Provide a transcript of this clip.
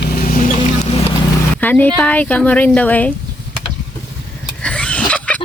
Maglagay na ako dito. Honey pie, kamo rin daw eh.